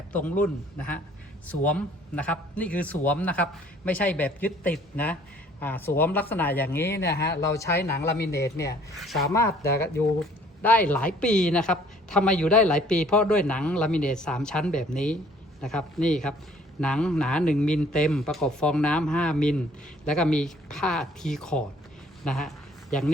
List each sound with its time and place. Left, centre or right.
0.1 s speech: centre
7.1 s speech: left
7.5 s speech: centre
22.2 s a sound: centre